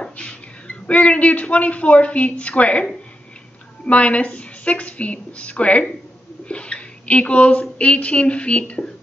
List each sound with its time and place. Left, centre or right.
0.0 s a woman's voice: left